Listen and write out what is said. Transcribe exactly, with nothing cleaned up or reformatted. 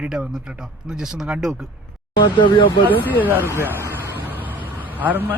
വേണ്ടിയിട്ടാണ് വന്നിട്ട് കേട്ടോ. ഒന്ന് ജസ്റ്റ് ഒന്ന് കണ്ടു നോക്ക്. अस्सी हजार रुपया हर।